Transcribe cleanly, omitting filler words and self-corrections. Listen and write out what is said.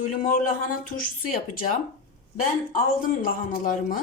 Mor lahana turşusu yapacağım. Ben aldım lahanalarımı.